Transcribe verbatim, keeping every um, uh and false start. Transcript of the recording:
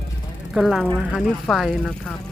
กำลังฮันนี่ไฟนะครับ